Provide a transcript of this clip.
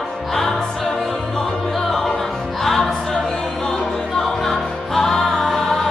I will serve the Lord with all my, I will serve the Lord with all my heart.